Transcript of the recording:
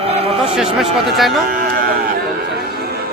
কত শেষমেশ কত চাইলো?